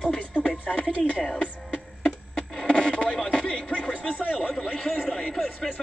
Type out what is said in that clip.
Or visit the website for details. Super Amart's big pre-Christmas sale open late Thursday. Perth's best.